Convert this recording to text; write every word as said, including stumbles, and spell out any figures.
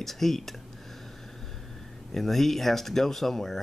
Heat. And the heat has to go somewhere.